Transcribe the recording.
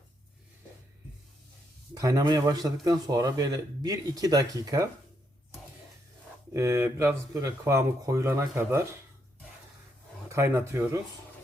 Kaynamaya başladıktan sonra böyle 1-2 dakika biraz böyle kıvamı koyulana kadar kaynatıyoruz.